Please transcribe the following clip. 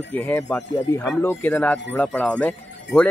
चुके हैं। बाकी अभी हम लोग केदारनाथ घोड़ा पड़ाव में घोड़े।